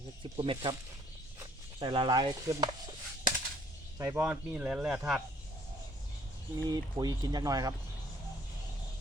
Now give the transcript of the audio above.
10กว่าเม็ดครับ ใส่ละลายขึ้น ใส่บอนมีแร่ธาตุ มีปุ๋ยกินจักหน่อยครับ